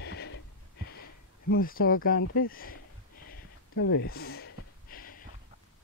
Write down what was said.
¿Hemos estado acá antes? Tal vez.